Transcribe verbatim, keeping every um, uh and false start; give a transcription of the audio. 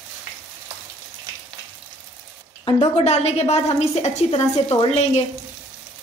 अंडों को डालने के बाद हम इसे अच्छी तरह से तोड़ लेंगे।